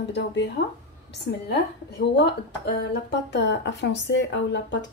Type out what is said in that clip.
نبداو بها بسم الله. هو la pâte à foncer او la pâte.